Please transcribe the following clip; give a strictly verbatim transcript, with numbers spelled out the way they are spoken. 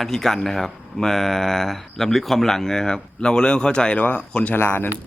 พี่กันนะครับ มารำลึกความหลังนะครับ เราเริ่มเข้าใจแล้วว่าคนชรานั้น